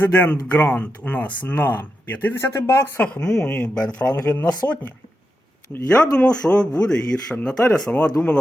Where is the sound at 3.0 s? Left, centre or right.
Centre.